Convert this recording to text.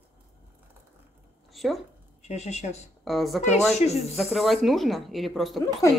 Все? Сейчас, сейчас, сейчас. Закрывать нужно или просто? Ну,